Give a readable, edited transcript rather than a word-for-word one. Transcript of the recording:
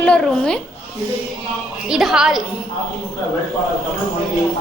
Room, இது hall.